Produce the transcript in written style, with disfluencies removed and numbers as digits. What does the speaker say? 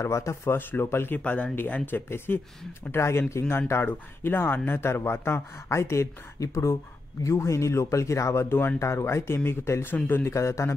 తర్వాత ఫస్ట్ లోపలికి పదండి అని చెప్పేసి డ్రాగన్ కింగ్ అంటాడు. ఇలా అన్న తర్వాత అయితే ఇప్పుడు యూహేని లోపలికి రావద్దు అంటారు. అయితే మీకు తెలిసి ఉంటుంది కదా, తన